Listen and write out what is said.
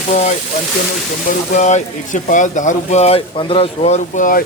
रुपये, 95, 100 रुपये, 105, 10 रुपये, 15, 16 रुपये.